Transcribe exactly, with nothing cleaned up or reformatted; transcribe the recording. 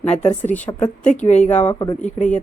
नाहीतर श्रीषा प्रत्येक वेळी गावाकडून इकडे येत.